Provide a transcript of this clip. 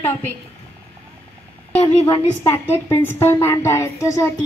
Topic. Everyone, respected principal ma'am, director sir,